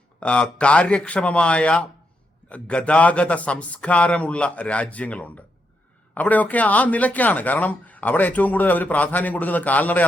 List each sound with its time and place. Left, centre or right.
0.2 s a man's voice: left